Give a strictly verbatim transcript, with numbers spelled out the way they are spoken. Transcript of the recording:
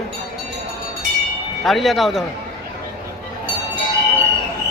થાળી લેતા આવજો.